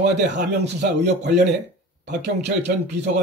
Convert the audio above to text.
청와대 하명수사 의혹 관련해 박형철 전 비서관.